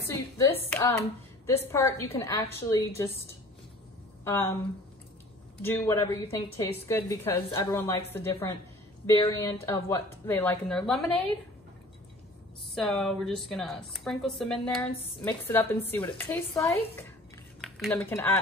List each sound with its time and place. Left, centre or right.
0.1 s a sound: centre
0.7 s a woman's voice: centre
4.2 s speech: centre
5.6 s a woman's voice: centre
12.7 s a woman's voice: centre